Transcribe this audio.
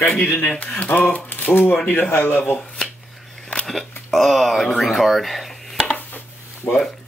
I need an. Oh, I need a high level. Oh, green card. What?